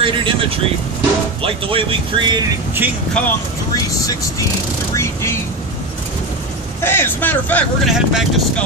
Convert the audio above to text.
Imagery, like the way we created King Kong 360 3D. Hey, as a matter of fact, we're going to head back to Skull.